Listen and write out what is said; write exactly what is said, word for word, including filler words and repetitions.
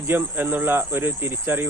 എന്നുള്ള ഒരു തിരിച്ചറിവ്.